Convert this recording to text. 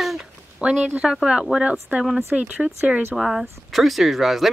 And we need to talk about what else they want to see Truth Series wise. Truth Series wise, let